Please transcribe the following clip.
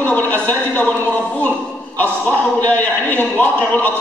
والأساتذة والمربون أصبحوا لا يعنيهم واقع الأطفال.